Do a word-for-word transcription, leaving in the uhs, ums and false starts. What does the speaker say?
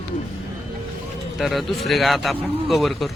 तर दुसरे गाय आता आपण कव्हर करू.